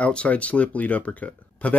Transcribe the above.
Outside slip, lead uppercut.